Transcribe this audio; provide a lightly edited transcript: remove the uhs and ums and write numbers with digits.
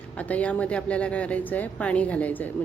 आता यामध्ये आपल्याला काय करायचं आहे, पाणी घालायचं आहे.